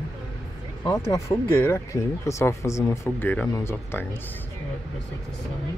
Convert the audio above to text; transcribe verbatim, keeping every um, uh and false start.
Ó, tem uma fogueira aqui. O pessoal fazendo fogueira nos hotéis. Será que a pessoa tá saindo?